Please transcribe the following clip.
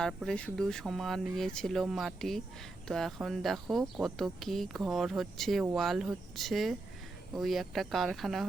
তারপরে শুধু সমান ইয়ে ছিল মাটি। তো এখন দেখো কত কি ঘর হচ্ছে, ওয়াল হচ্ছে, ওই একটা কারখানা।